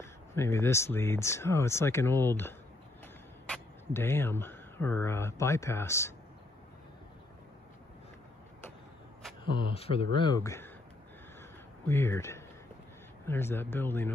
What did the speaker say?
Maybe this leads. Oh, it's like an old dam or bypass. Oh, for the Rogue. Weird. There's that building.